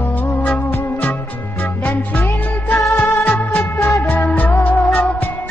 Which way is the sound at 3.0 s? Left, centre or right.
Left.